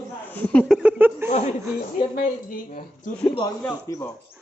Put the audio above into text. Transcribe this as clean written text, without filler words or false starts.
ว่าสิเฮ็ดไม่สิสุดที่บอกอีกแล้ว พี่บอก